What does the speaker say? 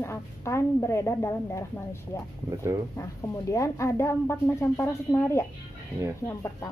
Akan beredar dalam darah manusia. Betul. Nah, kemudian ada 4 macam parasit malaria. Yang pertama